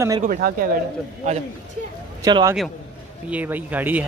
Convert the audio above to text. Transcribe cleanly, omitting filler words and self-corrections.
मेरे को बैठा के गाड़ी, चलो आ जाओ, चलो आगे हो। ये भाई गाड़ी है।